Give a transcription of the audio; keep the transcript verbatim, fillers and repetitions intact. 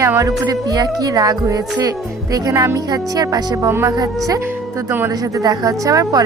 আমার উপরে পিয়া কি রাগ হয়েছে। তো এখানে আমি খাচ্ছি আর পাশে বম্মা খাচ্ছে। তো তোমাদের সাথে দেখা হচ্ছে আবার পরে।